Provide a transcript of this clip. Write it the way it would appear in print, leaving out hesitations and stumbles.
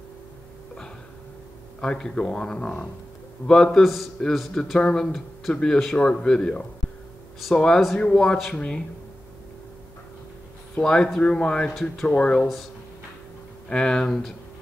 I could go on and on, but this is determined to be a short video. So as you watch me fly through my tutorials and